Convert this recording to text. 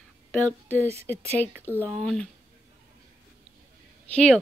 Built this, it take long. Heel.